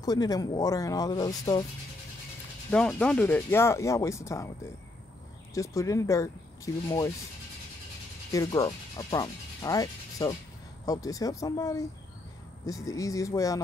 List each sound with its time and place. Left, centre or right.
0.0 s speech: centre
2.7 s speech: centre
5.5 s speech: centre
8.3 s speech: centre